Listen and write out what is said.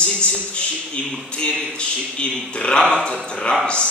სიცილში, იმ ტირილში, იმ დრამათა დრამის.